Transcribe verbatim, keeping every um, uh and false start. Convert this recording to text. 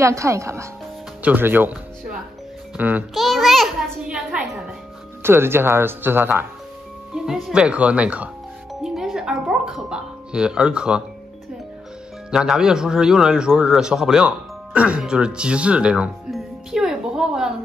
院看一看吧。就是有。是吧？嗯。带他去医院看一看呗。这个得检查这啥啥？应该是外科、内科。应该是儿保科吧。是儿科。对。人家别说是有人说是消化不良，就是积食这种。嗯，脾胃不好好像。